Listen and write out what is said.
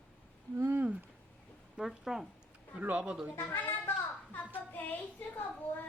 맛있다. 일로 와봐, 너희들. 나 하나 더. 아빠 베이스가 뭐야?